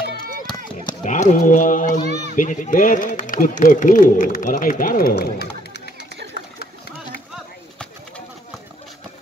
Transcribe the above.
Daro binitbit, good for 2 para kay Daro.